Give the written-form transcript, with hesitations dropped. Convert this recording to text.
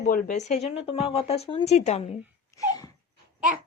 বলবে, সেই জন্য তোমার কথা শুনছি তো আমি।